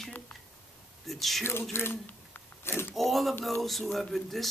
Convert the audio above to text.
The children, and all of those who have been